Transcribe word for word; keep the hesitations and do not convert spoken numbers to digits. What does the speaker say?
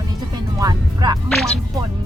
วันนี้จะเป็นวันประมวลผล